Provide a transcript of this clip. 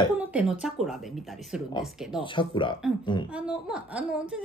この手のチャクラで見たりするんですけど。チャクラ。うん。まあ、全